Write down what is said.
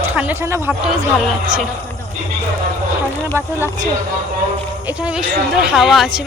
ঠান্ডা ঠান্ডা ভাবটা বেশ ভালো লাগছে, ঠান্ডা ঠান্ডা বাতাস লাগছে। এখানে বেশ সুন্দর হাওয়া আছে।